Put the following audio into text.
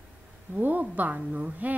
वो बानो है।